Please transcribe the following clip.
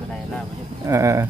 ໄດ້ນະ.